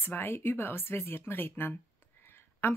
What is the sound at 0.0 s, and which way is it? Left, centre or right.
Speech, left.